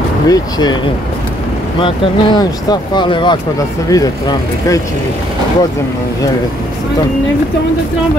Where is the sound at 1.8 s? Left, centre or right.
Left.